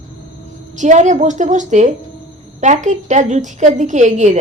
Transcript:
চেয়ারে বসতে বসতে প্যাকেটটা যুথিকার দিকে এগিয়ে দেয়।